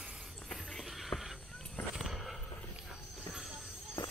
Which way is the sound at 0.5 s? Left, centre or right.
Centre.